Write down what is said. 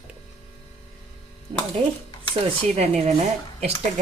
ನೋಡಿ, ಸೋಸಿದಾನೆ ಇದನ್ನು ಎಷ್ಟು.